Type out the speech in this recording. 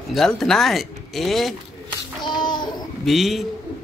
गलत ना है। A B।